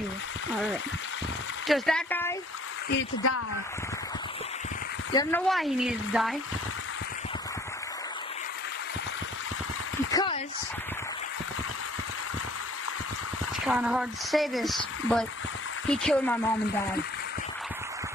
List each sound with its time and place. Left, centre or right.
1.7 s speech: centre
2.9 s speech: left
5.1 s speech: centre
5.5 s speech: centre
10.1 s a sound: centre
13.7 s speech: centre